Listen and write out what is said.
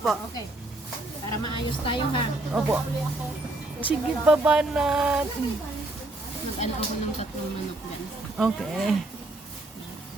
Po. Okay. Para maayos tayo ha. Opo. Sige pa, banat. Mag-ano ako ng tatlong manok dyan. Okay.